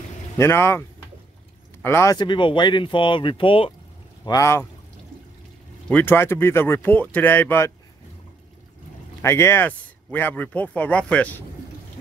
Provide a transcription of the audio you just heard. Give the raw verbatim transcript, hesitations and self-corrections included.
You know, a lot of people waiting for report. Wow. We try to be the report today, but I guess we have report for rockfish.